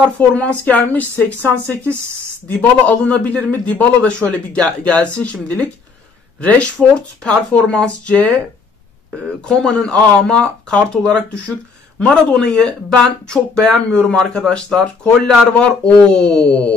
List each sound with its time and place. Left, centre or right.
0.0 s a man's voice: centre
9.5 s speech: centre